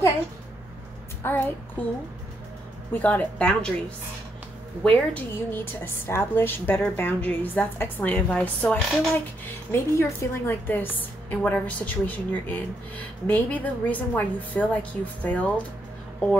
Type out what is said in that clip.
Okay. All right, cool. We got it. Boundaries. Where do you need to establish better boundaries? That's excellent advice. So I feel like maybe you're feeling like this in whatever situation you're in. Maybe the reason why you feel like you failed or